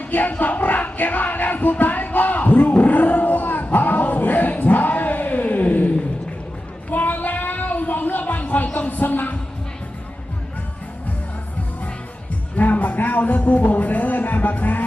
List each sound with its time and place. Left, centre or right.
0.0 s music: left
6.9 s a sound: left
12.5 s music: left